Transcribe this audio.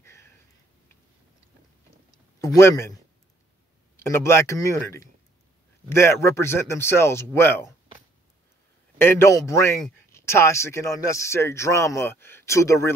women in the black community that represent themselves well and don't bring toxic and unnecessary drama to the